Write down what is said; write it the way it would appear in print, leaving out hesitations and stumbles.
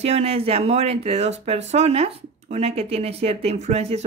De amor entre dos personas, una que tiene cierta influencia.